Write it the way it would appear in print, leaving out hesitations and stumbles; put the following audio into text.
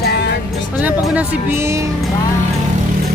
Wala pa ko na si Bing.